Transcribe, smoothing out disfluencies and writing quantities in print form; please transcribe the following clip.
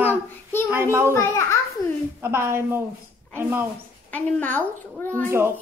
Sieh mal, wir sind bei der Affen. Bye bye, mouse. Ein Maus. Eine Maus oder Con chuột.